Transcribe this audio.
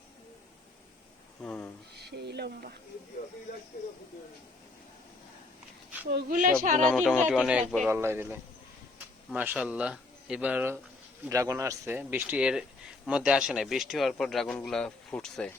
সেই লম্বা। ওগুলা সারাদিন সবগুলা মোটামুটি অনেক বড় আল্লাহ দিলে মাশাআল্লাহ। এবার ড্রাগন আসছে, বৃষ্টি এর মধ্যে আসে নাই, বৃষ্টি হওয়ার পর ড্রাগন গুলা ফুটছে।